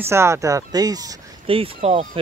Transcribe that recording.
These four